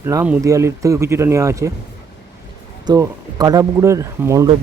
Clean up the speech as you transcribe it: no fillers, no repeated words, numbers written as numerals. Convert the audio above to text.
না, মুদিয়ালির থেকে কিছুটা নেওয়া আছে। তো কাটাপুকুরের মণ্ডপ।